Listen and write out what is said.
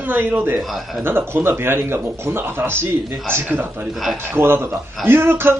な色で、なんだこんなベアリングがもうこんな新しいね、軸だったりとか機構だとか、いろいろ考